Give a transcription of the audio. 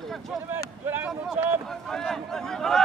Good angle, Tom.